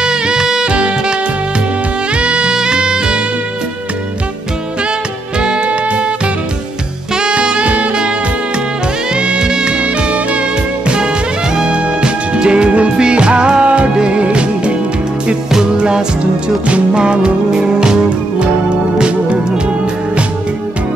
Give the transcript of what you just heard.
Today will be our day. It will last until tomorrow.